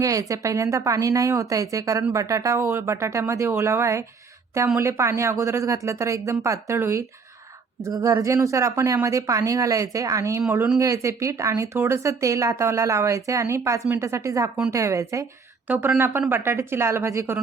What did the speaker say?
घ्यायचे. पहिल्यांदा पाणी नाही ओतायचे, कारण बटाट्यामध्ये ओलावा आहे, त्यामुळे पाणी अगोदरच घातलं तर एकदम पातळ होईल. गरजेनुसार आपण यामध्ये पाणी घालायचे आणि मळून घ्यायचे पीठ आणि थोडंसं तेल हाताला लावायचे आणि 5 मिनटासाठी झाकून ठेवायचे. तोपर्यंत आपण बटाट्याची लाल भाजी करून.